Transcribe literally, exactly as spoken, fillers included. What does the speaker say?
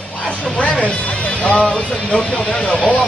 Flash from Rammus. Uh, looks like no kill there though. Olaf.